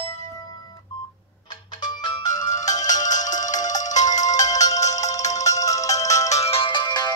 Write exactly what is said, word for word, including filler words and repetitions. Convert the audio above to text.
(no speech)